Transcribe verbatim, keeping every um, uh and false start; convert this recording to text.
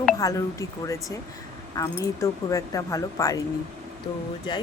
ভালো রুটি করেছে, আমি তো খুব একটা ভালো পারিনি। তো যাই।